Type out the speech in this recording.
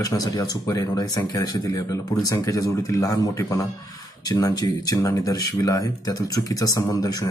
प्रश्नासाठी अचूक पर्याय निवडा. ही संख्या रेषा दिली आपल्याला. पुढील संख्येच्या जोडीतील लहान मोठेपणा चिन्हांनी दर्शविला आहे, त्यातील चुकीचा संबंध दर्शवण्यात.